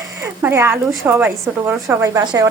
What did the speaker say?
মানে আলু সবাই ছোট বড় সবাই বাসায়।